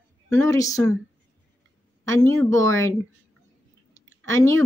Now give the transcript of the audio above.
Nourrisson. A newborn. A.